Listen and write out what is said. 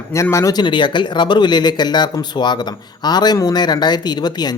ഞാൻ മനോജ് നെടിയാക്കൽ. റബ്ബർ വിലയിലേക്ക് എല്ലാവർക്കും സ്വാഗതം. 6/3/2025.